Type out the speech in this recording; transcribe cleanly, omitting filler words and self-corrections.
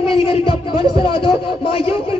మీద డబ్బు మనసు రాదో మా యువకులు.